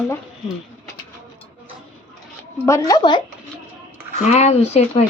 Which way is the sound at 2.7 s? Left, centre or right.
Centre.